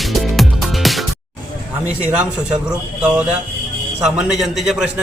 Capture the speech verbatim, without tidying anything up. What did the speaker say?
आम्ही Shriram social group तळोद्या सामान्य जनतेचे प्रश्न.